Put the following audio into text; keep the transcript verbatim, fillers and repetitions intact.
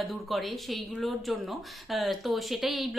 দূর করে সেইগুলোর জন্য। তো সেটাই এই।